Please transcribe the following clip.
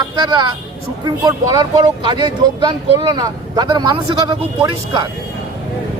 ডাক্তাররা supreme court বলার পরও কাজে যোগদান করলো না, তাদের মানসিকতা খুব পরিষ্কার।